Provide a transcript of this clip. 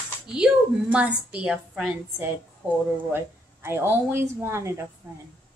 You must be a friend, said Corduroy. I always wanted a friend.